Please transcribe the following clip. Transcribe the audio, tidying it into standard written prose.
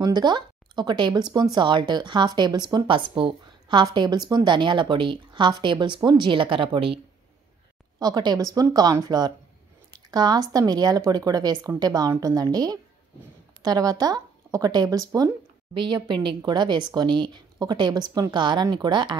ముందుగా 1 table spoon salt, half table spoon పసుపు, half table spoon ధనియాల పొడి, half table spoon జీలకర్ర పొడి, 1 table spoon cornflour, కాస్త మిరియాల పొడి కూడా వేసుకుంటే బాగుంటుందండి. తర్వాత 1 టేబుల్ స్పూన్ బియ్యం పిండిని కూడా వేసుకొని 1 టేబుల్ స్పూన్ కారాన్ని కూడా.